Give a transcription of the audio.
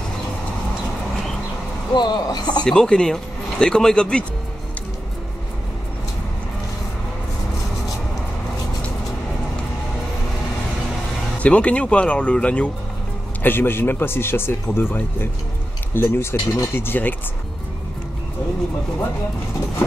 Wow. C'est bon Kenny, hein? T'as vu comment il gobe vite? C'est bon Kenny ou pas alors l'agneau? Eh, j'imagine même pas s'il chassait pour de vrai. L'agneau il serait démonté direct. Ma tomate là.